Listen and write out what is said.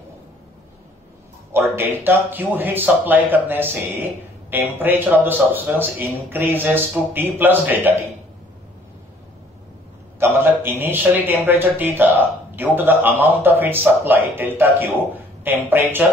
और delta Q heat supply करने से temperature of the substance increases to T plus delta T. का मतलब initially temperature T था, due to the amount of heat supply delta Q, temperature.